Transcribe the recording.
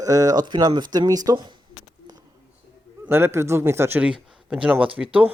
Odpinamy w tym miejscu. Najlepiej w dwóch miejscach, czyli będzie nam łatwiej tu.